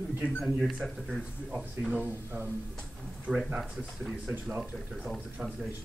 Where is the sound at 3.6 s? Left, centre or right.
Centre.